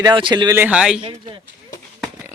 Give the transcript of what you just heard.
দাও ছেলেবেলে, হাই।